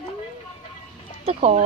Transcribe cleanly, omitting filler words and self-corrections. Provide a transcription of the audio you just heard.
The